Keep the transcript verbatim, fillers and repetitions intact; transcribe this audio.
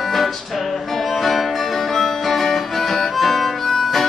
Much time.